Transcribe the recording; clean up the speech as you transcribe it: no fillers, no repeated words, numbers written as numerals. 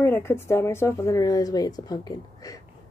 I could stab myself, but then I realized, wait, it's a pumpkin.